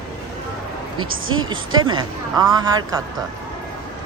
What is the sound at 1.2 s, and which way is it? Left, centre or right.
Speech, right.